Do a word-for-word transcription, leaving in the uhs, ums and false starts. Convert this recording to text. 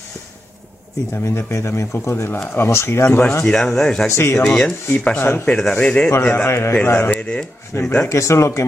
Y también depende también un poco de la... Vamos girando. Tu vas girant-la, exacte, sí, Sí, vamos- veient, i passant claro. per darrere, Por de la, per darrere, claro. darrere, veritat? Siempre Que eso es lo que.